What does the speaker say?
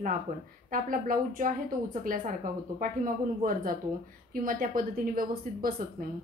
आपण तर आपला ब्लाऊज जो आहे तो उचकल्यासारखा होतो, पाठीमागून वर जातो किंवा त्या पद्धतीने व्यवस्थित बसत नाही.